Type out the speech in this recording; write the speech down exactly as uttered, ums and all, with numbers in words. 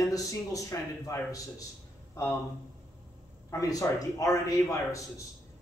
The single-stranded viruses. Um, I mean, sorry, the R N A viruses.